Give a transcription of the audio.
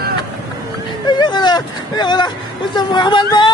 Ayoko na! Ayoko na! Gusto mo kamalma!